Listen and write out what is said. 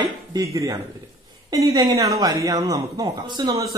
Degree ആണ് വരിക. ഇനി ഇതെങ്ങനെയാണ് വരിക എന്ന് നമുക്ക് നോക്കാം. ഫസ്റ്റ് നമ്മൾ